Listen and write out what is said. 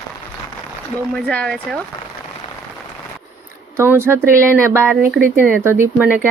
બહુ મજા આવે છે હો. તો હું છત્રી લઈને બહાર નીકળી હતી ને તો દીપ મને કે.